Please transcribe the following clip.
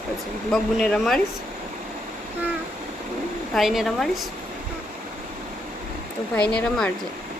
પછી બબુને રમાડીશ? ભાઈને રમાડીશ? તો ભાઈને રમાડજે.